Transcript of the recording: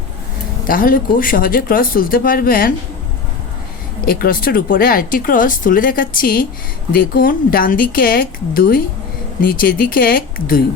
তাহলে খুব সহজে ক্রস তুলতে পারবেন। এই ক্রসটার উপরে আরেকটি ক্রস তুলে দেখাচ্ছি। দেখুন, ডান দিকে 1 2, নিচের দিকে 1 2।